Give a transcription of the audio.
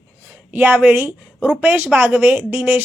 यावेळी रुपेश बागवे, दिनेश.